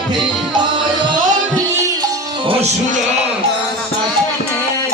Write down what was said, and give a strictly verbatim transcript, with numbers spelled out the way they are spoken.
অসুর।